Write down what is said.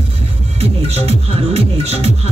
Dinesh, Haru Dinesh.